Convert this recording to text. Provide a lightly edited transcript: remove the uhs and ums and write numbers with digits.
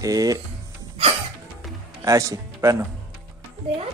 ए ऐसे पहनो।